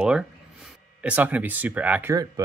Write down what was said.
It's not going to be super accurate, but